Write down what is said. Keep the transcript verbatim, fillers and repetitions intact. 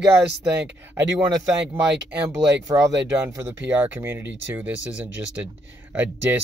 Guys think. I do want to thank Mike and Blake for all they've done for the P R community too. This isn't just a, a diss.